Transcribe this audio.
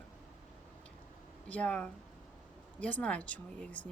Я знаю, чому я їх знімаю.